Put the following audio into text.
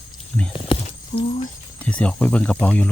แม่น โอ้ย เดี๋ยวสิออกไปเบิ่งกระเป๋าอยู่